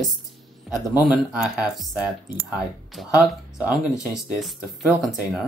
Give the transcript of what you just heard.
At the moment, I have set the height to hug, so I'm going to change this to fill container.